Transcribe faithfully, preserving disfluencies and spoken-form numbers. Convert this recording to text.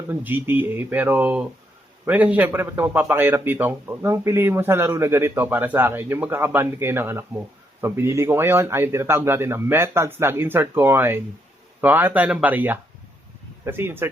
Itong G T A, pero well, kasi syempre, ba't ka magpapakahirap dito? Ang, ang piliin mo sa laro na ganito para sa akin, yung magkakaband kayo ng anak mo. So, ang pinili ko ngayon ay yung tinatawag natin na Metal Slug Insert Coin. So, hanap tayo ng barya. Kasi insert